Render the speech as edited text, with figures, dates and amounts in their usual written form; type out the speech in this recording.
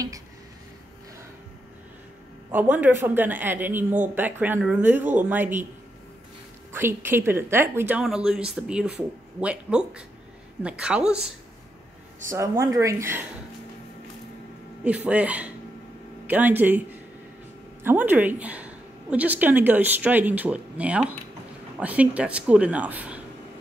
I wonder if I'm going to add any more background removal or maybe keep it at that. We don't want to lose the beautiful wet look and the colours. So I'm wondering if we're going to, I'm wondering, we're just going to go straight into it now. I think that's good enough.